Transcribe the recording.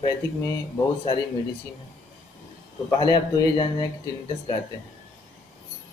Homeopathic में बहुत सारी मेडिसिन है। तो पहले आप तो ये जान जाए कि टिनिटस कहते हैं।